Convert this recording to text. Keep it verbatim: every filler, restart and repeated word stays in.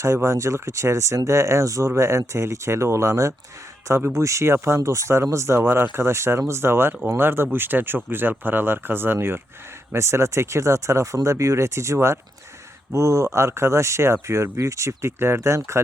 Hayvancılık içerisinde en zor ve en tehlikeli olanı. Tabii bu işi yapan dostlarımız da var, arkadaşlarımız da var. Onlar da bu işten çok güzel paralar kazanıyor. Mesela Tekirdağ tarafında bir üretici var. Bu arkadaş şey yapıyor, büyük çiftliklerden.